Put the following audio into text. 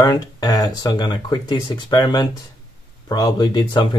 So I'm gonna quit this experiment. Probably did something.